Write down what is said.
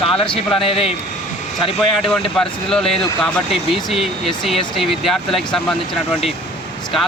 స్కాలర్షిప్లు అనేది సరిపోయేటువంటి పరిస్థితిలో లేదు. కాబట్టి BC, SC, ST విద్యార్థులకు సంబంధించినటువంటి.